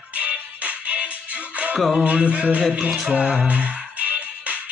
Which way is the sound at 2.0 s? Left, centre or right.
Right.